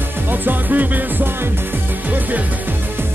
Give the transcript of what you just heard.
Outside Ruby inside. Wicked.